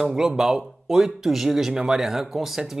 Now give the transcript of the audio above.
Global, 8 GB de memória RAM com 120.